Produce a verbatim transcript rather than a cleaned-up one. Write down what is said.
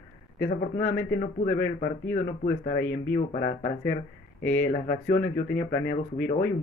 Desafortunadamente no pude ver el partido, no pude estar ahí en vivo para, para hacer eh, las reacciones. Yo tenía planeado subir hoy un